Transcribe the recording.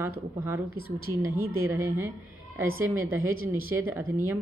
उपहारों की सूची नहीं दे रहे हैं। ऐसे में दहेज निषेध अधिनियम।